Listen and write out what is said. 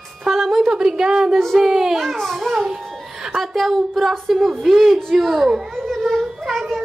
Fala muito obrigada, gente. Até o próximo vídeo.